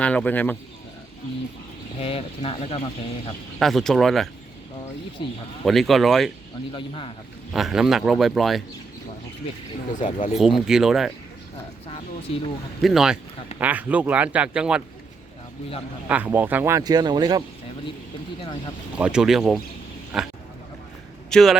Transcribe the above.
งานเราเป็นไงมั่ง มีแพ้ชนะแล้วก็มาแพ้ครับ ล่าสุดชก100เลย 124ครับ วันนี้ก็100 ตอนนี้125ครับ อ่ะน้ำหนักเราปล่อย 161โล ๆคุมกิโลได้ 3 โล4 โลครับ นิดหน่อย ครับ อ่ะลูกหลานจากจังหวัด บุรีรัมย์ครับ อ่ะบอกทางบ้านเชียร์หน่อยวันนี้ครับ แต่วันนี้เต็มที่แน่นอนครับ ขอโชคดีครับผมอ่ะชื่ออะไร